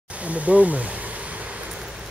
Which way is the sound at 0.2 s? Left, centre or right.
Right.